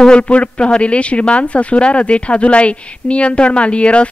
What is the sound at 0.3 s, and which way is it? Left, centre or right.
Speech, left.